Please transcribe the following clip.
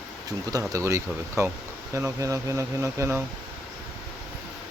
চুমকু তো হাতে করেই খাবে, খাও, কেন কেন কেন কেন কেন।